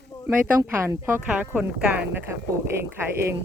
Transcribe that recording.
ไม่ต้องผ่านพ่อค้าคนกลางนะคะ ปลูกเองขายเอง